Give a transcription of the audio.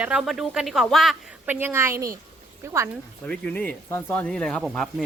เรามาดูกันดีกว่าว่าเป็นยังไงนี่ พี่ขวัญ สวิตช์อยู่นี่ซ่อนๆอยู่นี่เลยครับผมครับนี่